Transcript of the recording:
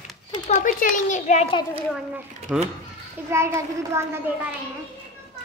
तो वापस चलेंगे इब्राहिम चाचू की दुकान में। इब्राहिम चाचू की दुकान पर देखा रहेंगे।